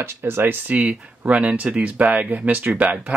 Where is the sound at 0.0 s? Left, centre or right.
Right.